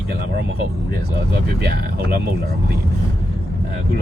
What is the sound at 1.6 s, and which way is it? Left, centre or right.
Speech, right.